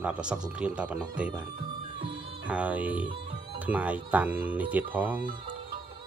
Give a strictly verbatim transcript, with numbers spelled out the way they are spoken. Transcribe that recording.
រាប់តែសឹកសង្គ្រាមតែប៉ុណ្ណោះទេបាទ។ ហើយខ្នាយតាន់នេះទៀតផង។